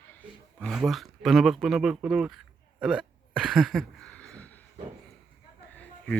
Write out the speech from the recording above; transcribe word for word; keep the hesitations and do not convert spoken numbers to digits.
Bana bak, bana bak, bana bak, bana bak. Hele.